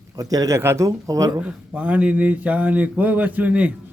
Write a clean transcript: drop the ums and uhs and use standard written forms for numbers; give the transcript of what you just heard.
અત્યારે કંઈ ખાધું સવારનું? પાણી નહીં, ચા નહીં, કોઈ વસ્તુ નહીં.